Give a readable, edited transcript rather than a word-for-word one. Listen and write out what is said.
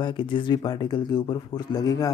कि जिस भी पार्टिकल के ऊपर फोर्स लगेगा।